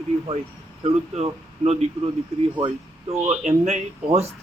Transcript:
હોય, ખેડૂતનો દીકરો દીકરી હોય તો એમને પહોંચ.